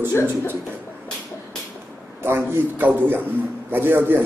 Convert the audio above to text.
宣傳自己，但係依救到人啊嘛，或者有啲人。